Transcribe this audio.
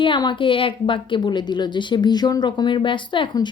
আমাকে এক বাক্যে বলে দিল যে সে ভীষণ রকমের ব্যস্ত, এখন।